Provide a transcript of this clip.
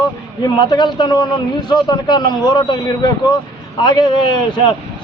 ಈ ಮತಗಳ್ತನವನ್ನು ನಿಲ್ಲಿಸೋ ತನಕ ನಮ್ಮ ಹೋರಾಟಗಳಿರಬೇಕು. ಹಾಗೆ.